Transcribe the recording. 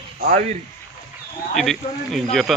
ఆవిరి. ఇది ఈ గీత.